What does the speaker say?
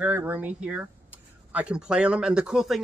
Very roomy here. I can play on them. And the cool thing